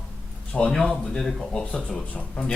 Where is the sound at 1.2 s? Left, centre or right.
Centre.